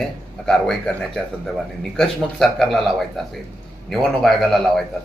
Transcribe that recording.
कारवाई करण्याच्या संदर्भाने निकष मग सरकारला लावायचा असेल, निवडणूक आयोगाला लावायचा.